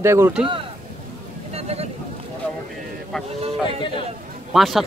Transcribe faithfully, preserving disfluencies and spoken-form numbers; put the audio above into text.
দেয় গরুটি? পাঁচ সাত।